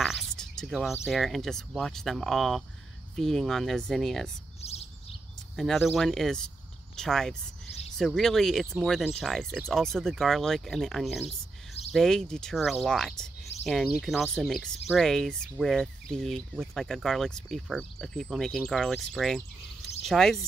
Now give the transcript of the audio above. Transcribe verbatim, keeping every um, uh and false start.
To go out there and just watch them all feeding on those zinnias. Another one is chives. So really it's more than chives. It's also the garlic and the onions. They deter a lot. And you can also make sprays with the with like a garlic spray for people making garlic spray. Chives.